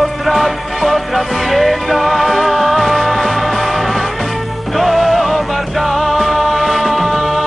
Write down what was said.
Pozdrav, pozdrav svijeta. Dobar dan.